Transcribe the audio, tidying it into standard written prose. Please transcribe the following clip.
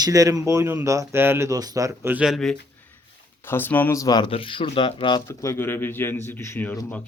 Dişilerin boynunda değerli dostlar özel bir tasmamız vardır. Şurada rahatlıkla görebileceğinizi düşünüyorum. Bak.